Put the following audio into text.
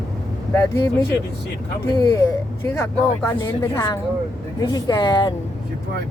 แบบที่ มิชิ So she didn't see it coming. ที่ชิคาโกก็เน้นไปทางมิชิแกน She probably.